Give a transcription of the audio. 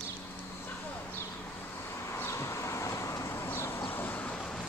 Shut up.